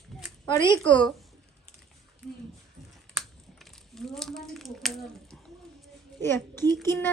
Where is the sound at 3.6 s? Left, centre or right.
Centre.